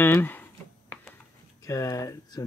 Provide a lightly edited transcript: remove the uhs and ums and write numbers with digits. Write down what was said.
Got some